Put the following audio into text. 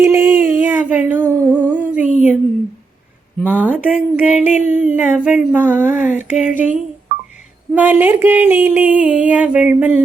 அவள் ஓவியம், மாதங்களில் அவள் மார்கழி, மலர்களிலே அவள்.